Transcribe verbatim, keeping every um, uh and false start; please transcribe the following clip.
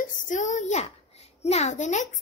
So yeah. Now the next